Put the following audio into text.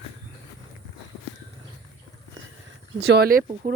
জলে পুকুর।